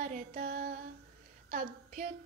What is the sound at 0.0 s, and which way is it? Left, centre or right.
Music, right.